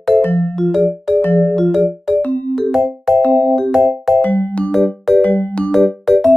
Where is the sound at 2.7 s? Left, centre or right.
Centre.